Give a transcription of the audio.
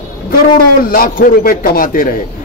करोड़ों लाखों रुपए कमाते रहे।